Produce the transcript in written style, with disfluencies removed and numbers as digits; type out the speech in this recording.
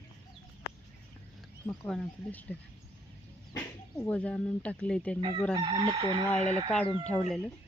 मकवानाचं दिसलं का? वज आणून टाकले त्यांनी गुरांना, मकवान वाळलेलं काढून ठेवलेलं.